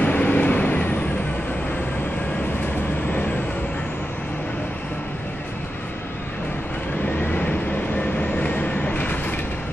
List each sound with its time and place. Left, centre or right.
0.0 s vehicle: left
7.2 s vehicle: left
8.2 s train: left